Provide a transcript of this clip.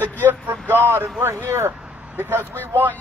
A gift from God, and we're here because we want